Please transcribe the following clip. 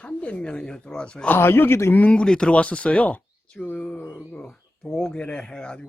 300명이 들어왔어요. 아, 여기도 인민군이 들어왔었어요. 독일에 해가지고.